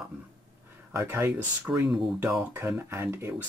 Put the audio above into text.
Okay, the screen will darken and it will